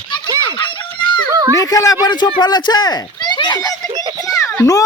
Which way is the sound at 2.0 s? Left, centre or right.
Left.